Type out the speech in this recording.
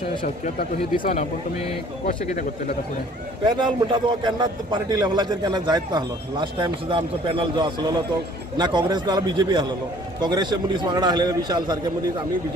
शक्यता कशी दिसना, पूण तुमी कशें कितें करतले आतां फुडें? पॅनल म्हणटा तो केन्नाच पार्टी लेवलाचेर केन्ना जायत नासलो. लास्ट टायम सुद्दां आमचो पॅनल जो आसलेलो तो ना काँग्रेस ना बीजेपी आसलेलो. काँग्रेसचे मनीस वांगडा आसलेले, विशाल सारके मनीस, आमी.